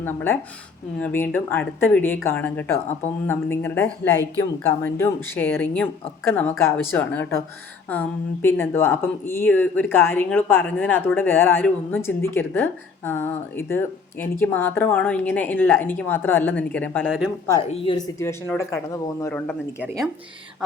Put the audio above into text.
നമ്മളെ വീണ്ടും അടുത്ത വീഡിയോ കാണാം കേട്ടോ. അപ്പം നിങ്ങളുടെ ലൈക്കും കമൻറ്റും ഷെയറിങ്ങും ഒക്കെ നമുക്ക് ആവശ്യമാണ് കേട്ടോ. പിന്നെന്തുവാ, അപ്പം ഈ ഒരു കാര്യങ്ങൾ പറഞ്ഞതിനകത്തൂടെ വേറെ ആരും ഒന്നും ചിന്തിക്കരുത്. ഇത് എനിക്ക് മാത്രമാണോ ഇങ്ങനെ? ഇല്ല, എനിക്ക് മാത്രമല്ലെന്ന് എനിക്കറിയാം. പലരും ഈ ഒരു സിറ്റുവേഷനിലൂടെ കടന്നു പോകുന്നവരുണ്ടെന്ന് എനിക്കറിയാം.